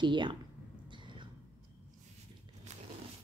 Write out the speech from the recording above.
ചെയ്യാം.